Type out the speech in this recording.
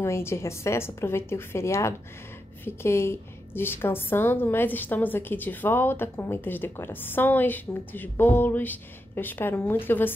Aí de recesso, aproveitei o feriado, fiquei descansando, mas estamos aqui de volta com muitas decorações, muitos bolos. Eu espero muito que vocês